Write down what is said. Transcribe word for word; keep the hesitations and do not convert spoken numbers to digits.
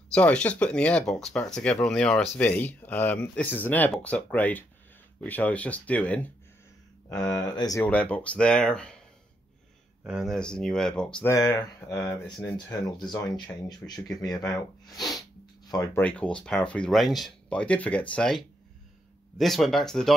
So I was just putting the airbox back together on the R S V. Um, this is an airbox upgrade, which I was just doing. Uh, there's the old airbox there, and there's the new airbox there. Um, it's an internal design change, which should give me about five brake horsepower through the range. But I did forget to say, this went back to the